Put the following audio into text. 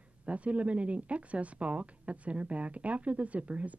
thus eliminating excess bulk at center back after the zipper has